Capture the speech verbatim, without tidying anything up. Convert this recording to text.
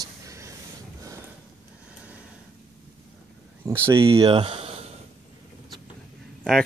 You can see uh,